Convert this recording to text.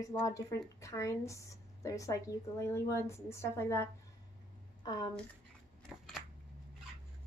There's a lot of different kinds. There's like ukulele ones and stuff like that.